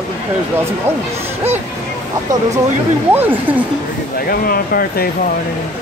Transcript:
Pairs. I was like, oh shit! I thought it was only gonna be one. Like, I'm on a birthday party.